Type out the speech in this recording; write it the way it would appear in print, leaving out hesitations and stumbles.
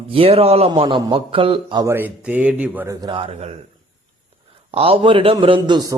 ஏராளமான மக்கள் அவரை தேடி வருகிறார்கள். அவரிடமிருந்து.